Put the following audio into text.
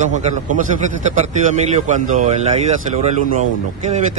Juan Carlos, ¿cómo se enfrenta este partido, Emilio, cuando en la ida se logró el 1-1? ¿Qué debe